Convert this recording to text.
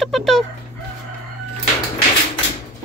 Putu.